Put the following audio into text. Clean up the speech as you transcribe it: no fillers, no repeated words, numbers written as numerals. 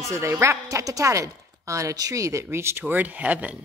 So they rap-tat-tat-tatted on a tree that reached toward heaven.